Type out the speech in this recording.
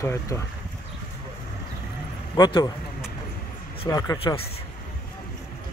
To je to. Gotovo. Svaka čast.